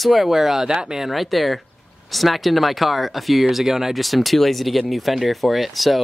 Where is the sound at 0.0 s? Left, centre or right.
Centre.